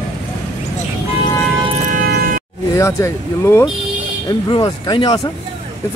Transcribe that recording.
یَتھ جایہِ یہِ لوگ، اَمہِ برٛونٛہہ ٲس کَنہِ آسان۔